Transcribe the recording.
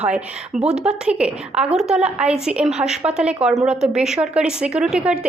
হয়। বুধবার থেকে আগরতলা আইজিএম হাসপাতালে কর্মরত বেসরকারি সিকিউরিটি গার্ডদের।